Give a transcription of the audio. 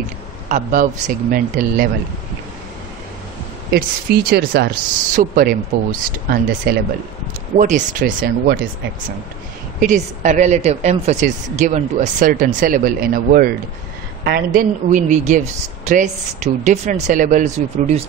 Above segmental level. Its features are superimposed on the syllable. What is stress and what is accent? It is a relative emphasis given to a certain syllable in a word, and then when we give stress to different syllables, we produce